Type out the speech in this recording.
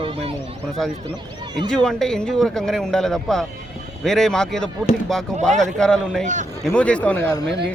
మేము కొనసాగిస్తున్నాం. ఎన్జిఓ అంటే ఎన్జిఓ రకంగానే ఉండాలి తప్ప వేరే మాకేదో పూర్తిగా బాగా బాగా అధికారాలు ఉన్నాయి ఏమో చేస్తామని కాదు. మేము.